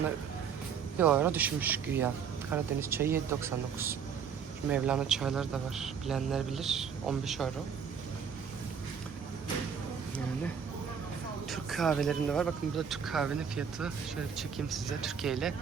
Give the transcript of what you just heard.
1 euro düşmüş güya. Karadeniz çayı 7.99. Şu Mevlana çayları da var. Bilenler bilir. 15 euro. Yani Türk kahvelerinde var. Bakın burada Türk kahvenin fiyatı. Şöyle bir çekeyim size Türkiye ile.